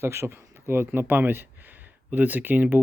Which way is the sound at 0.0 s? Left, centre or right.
Right.